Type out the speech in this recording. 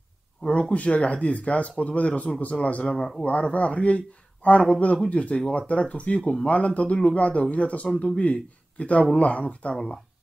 Wuxuu ku sheegay xadiidkaas khudbadii rasuulka sal ly slam uu Carafa akhriyey, waxaana khudbada ku jirtay: waqad taraktu fiikum maa lan tadiluu bacdahu in ictasamtum bihi kitaab ullah ama kitaab Allah.